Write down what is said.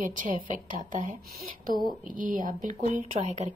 अच्छा इफेक्ट आता है। तो ये आप बिल्कुल ट्राई करके।